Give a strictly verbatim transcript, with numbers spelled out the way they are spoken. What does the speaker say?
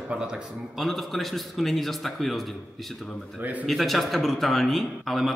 Padla, tak si Ono to v konečném důsledku není zas takový rozdíl, když si to vezmete. No, je ta částka brutální, ale má.